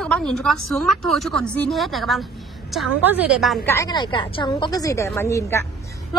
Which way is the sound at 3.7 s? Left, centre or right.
Centre.